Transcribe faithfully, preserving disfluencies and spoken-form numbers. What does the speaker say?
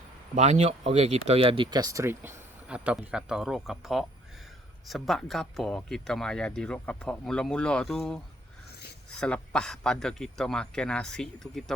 Banyak orang kita jadi gastrik atau kata โรคกระเพาะ Sebab gapo kita mai jadi โรคกระเพาะ Mula-mula tu selepas pada kita makan nasi tu kita.